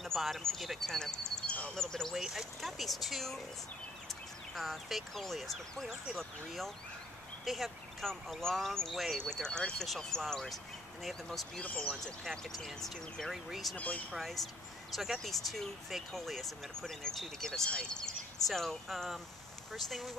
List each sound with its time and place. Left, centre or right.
0.0 s speech: centre
2.1 s speech: centre
4.6 s speech: centre
13.7 s speech: left
14.1 s speech: centre